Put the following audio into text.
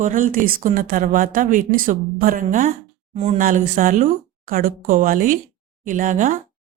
కొర్రలు తీసుకున్న తర్వాత వీటిని శుభ్రంగా 3-4 సార్లు కడుక్కోవాలి. ఇలాగా.